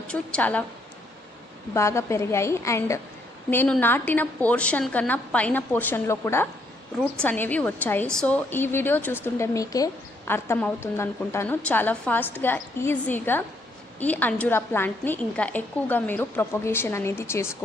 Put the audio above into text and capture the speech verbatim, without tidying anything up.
చాలా బాగా పెరిగాయి. అండ్ నేను నాటిన పోర్షన్ కన్నా పైన పోర్షన్లో కూడా రూట్స్ అనేవి వచ్చాయి. సో ఈ వీడియో చూస్తుంటే మీకే అర్థమవుతుంది అనుకుంటాను. చాలా ఫాస్ట్గా ఈజీగా ఈ అంజూరా ప్లాంట్ని ఇంకా ఎక్కువగా మీరు ప్రొపగేషన్ అనేది చేసుకో.